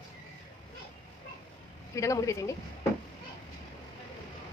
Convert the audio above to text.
ఈ విధంగా ముడి వేసేయండి.